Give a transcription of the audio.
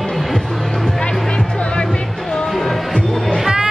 Guys, picture, picture. Hi!